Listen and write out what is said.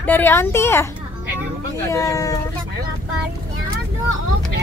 Dari Auntie ya? Di rumah nggak ada yang nggak pedes, Maya. Ada.